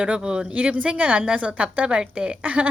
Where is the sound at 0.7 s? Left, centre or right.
Right.